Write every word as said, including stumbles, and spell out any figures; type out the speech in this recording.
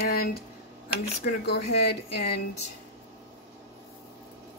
And I'm just gonna go ahead and